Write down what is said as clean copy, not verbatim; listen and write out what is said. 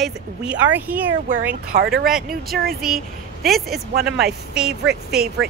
We are here. We're in Carteret, New Jersey. This is one of my favorite, favorite